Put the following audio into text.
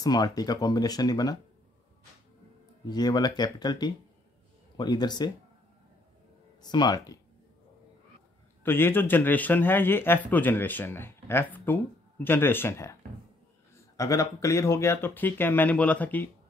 Small T का combination नहीं बना, ये वाला कैपिटल टी और इधर से स्मॉल टी। तो ये जो जनरेशन है ये F2 generation है, F2 generation है। अगर आपको क्लियर हो गया तो ठीक है। मैंने बोला था कि